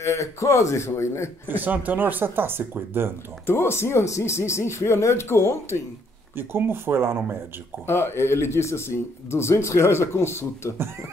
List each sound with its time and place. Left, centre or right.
0.0 s speech: left
1.5 s speech: right
3.4 s speech: left
6.3 s speech: right
7.8 s speech: left